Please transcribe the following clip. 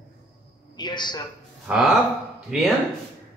Yes sir. Half 3m।